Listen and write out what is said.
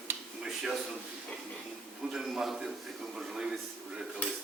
Ми з часом будемо мати таку можливість вже колись.